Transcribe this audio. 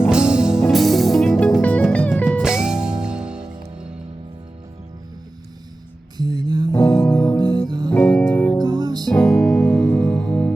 그냥 이 노래가 어떨까 싶어.